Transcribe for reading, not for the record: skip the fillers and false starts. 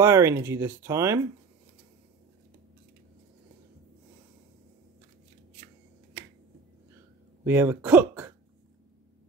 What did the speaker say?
Fire energy this time. We have a Cook.